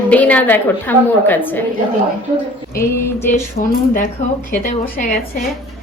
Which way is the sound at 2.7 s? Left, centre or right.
Centre.